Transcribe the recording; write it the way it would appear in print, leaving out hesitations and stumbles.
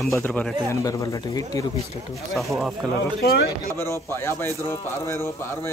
80 ರೂಪಾಯಿ ರೇಟು, 80 ರೂಪಾಯಿ rate, 80 rupees rate. Sahu half colour. 50 రూపాయలు, 55 రూపాయలు, 60 రూపాయలు, 60.